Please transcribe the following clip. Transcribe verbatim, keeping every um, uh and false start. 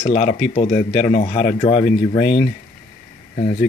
A lot of people that they don't know how to drive in the rain. And as you